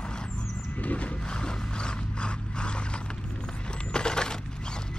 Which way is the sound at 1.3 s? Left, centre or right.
Left.